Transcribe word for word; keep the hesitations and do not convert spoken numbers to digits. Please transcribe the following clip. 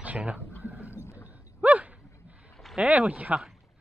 Tuna. Woo! There we go.